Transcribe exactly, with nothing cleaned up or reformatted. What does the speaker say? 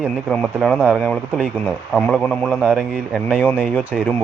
എന്നീ ക്രമത്തിലാണ് നാരങ്ങ വിളക്ക് തെളിയിക്കുന്നത്. അമ്ലഗുണമുള്ള നാരങ്ങയിൽ എണ്ണയോ നെയ്യോ ചേരുമ്പോൾ.